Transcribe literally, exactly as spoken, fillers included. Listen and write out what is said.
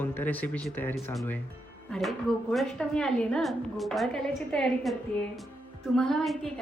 कोणत्या रेसिपीची तयारी चालू आहे? अरे, गोकुळाष्टमी आली ना, गोपाळकाल्याची तयारी करते. तुम्हाला माहिती आहे का?